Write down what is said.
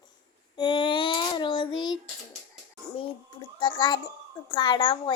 Rose മീൻപിടുത്തക്കാരൻ കാണാൻ പോയി.